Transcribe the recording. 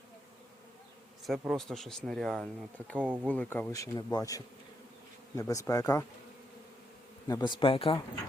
Це просто щось нереальне. Такого вулика ви ще не бачили. Небезпека. Небезпека.